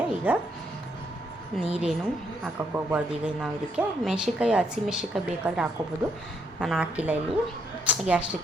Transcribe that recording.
ಈಗ ನೀರೇನು ಹಾಕೋಕೆ ಹೋಗ್ಬಾರ್ದು. ಈಗ ನಾವು ಇದಕ್ಕೆ ಮೆಣ್ಸಿನ್ಕಾಯಿ, ಹಸಿ ಮೆಣ್ಸಿನ್ಕಾಯಿ ಬೇಕಾದರೆ ಹಾಕ್ಕೋಬೋದು, ನಾನು ಹಾಕಿಲ್ಲ ಇಲ್ಲಿ. ಗ್ಯಾಸ್ಟ್ರಿಕ್.